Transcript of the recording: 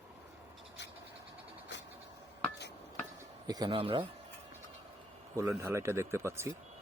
এখানে আমরা পোলের ঢালাইটা দেখতে পাচ্ছি।